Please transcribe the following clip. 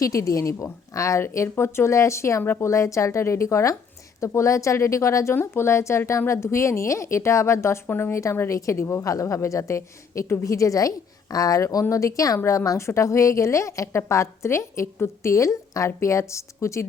City দিয়ে নিব। আর এরপর চলে আসি আমরা পোলাওয়ের চালটা রেডি করা। তো পোলাওয়ের চাল রেডি করার জন্য পোলাওয়ের চালটা আমরা ধুয়ে নিয়ে এটা আবার 10-15 মিনিট আমরা রেখে দিব ভালোভাবে, যাতে একটু ভিজে যায়। আর অন্যদিকে আমরা মাংসটা হয়ে গেলে একটা পাত্রে একটু তেল আর পেঁয়াজ কুচি।